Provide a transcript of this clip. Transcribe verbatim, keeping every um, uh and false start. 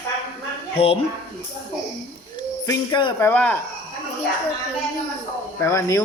ผม Finger แปลว่า แปลว่านิ้ว.